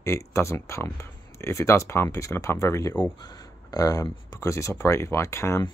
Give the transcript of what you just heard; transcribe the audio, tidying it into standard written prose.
it doesn't pump. If it does pump, it's going to pump very little because it's operated by cam.